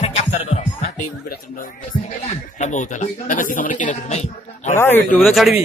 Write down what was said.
Capture କର। ବହୁତ ହେଲା, ବେଶୀ ସମୟରେ କିଏ ଦେଖୁଛି ନାଇଁ? ୟୁଟ୍ୟୁବରେ ଛାଡ଼ିବି।